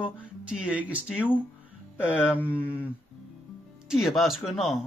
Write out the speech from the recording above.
De er ikke stive. De er bare skønnere.